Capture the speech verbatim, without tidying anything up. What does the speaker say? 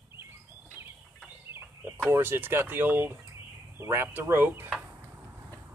Of course, it's got the old wrap the rope.